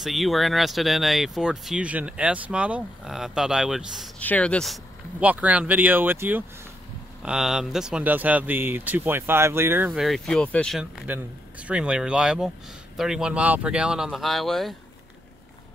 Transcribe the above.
That you were interested in a Ford Fusion S model. I thought I would share this walk around video with you. This one does have the 2.5 liter, very fuel efficient, been extremely reliable. 31 mile per gallon on the highway.